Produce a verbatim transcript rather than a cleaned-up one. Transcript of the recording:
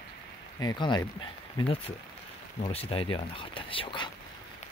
えー、かなり目立つのろし台ではなかったでしょうか。